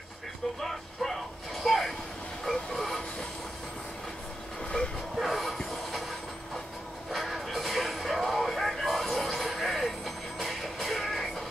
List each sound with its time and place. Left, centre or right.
0.6 s speech: centre
2.4 s train: centre
4.6 s speech: left
5.2 s train: centre
7.1 s music: centre